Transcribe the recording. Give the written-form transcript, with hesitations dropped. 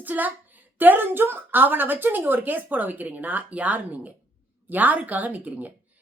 தெரிஞ்சும் அவனை வச்சு நீங்க ஒரு கேஸ் போட வைக்கிறீங்கன்னா யாரு நீங்க? யாருக்காக நிக்கிறீங்க?